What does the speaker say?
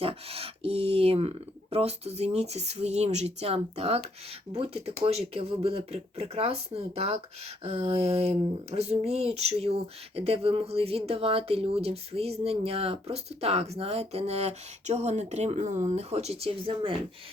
І просто займіться своїм життям, так? Будьте також, як ви були прекрасною, так? Розуміючою, де ви могли віддавати людям свої знання. Просто так, знаєте, нічого ну, не хочеться взамен.